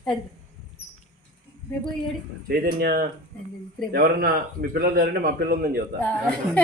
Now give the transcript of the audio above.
అది. చైతన్య, ఎవరన్నా మీ పిల్లలు లేరంటే మా పిల్లలు ఉందని చెబుతా.